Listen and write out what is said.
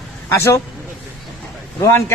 আসো রোহান।